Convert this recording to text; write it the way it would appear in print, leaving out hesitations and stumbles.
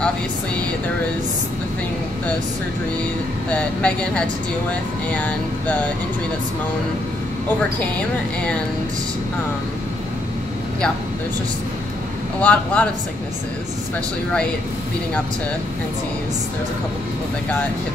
Obviously, there was the surgery that Megan had to deal with and the injury that Seimone overcame, and yeah, there's just a lot of sicknesses, especially right leading up to NCs. There's a couple people that got hit.